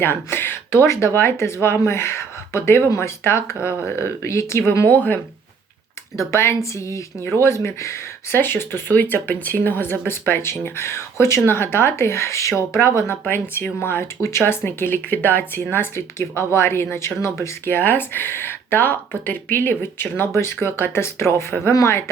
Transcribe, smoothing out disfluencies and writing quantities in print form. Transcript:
Тож давайте з вами подивимось, так, які вимоги до пенсії, їхній розмір, все, що стосується пенсійного забезпечення. Хочу нагадати, що право на пенсію мають учасники ліквідації наслідків аварії на Чорнобильській АЕС та потерпілі від Чорнобильської катастрофи. Ви маєте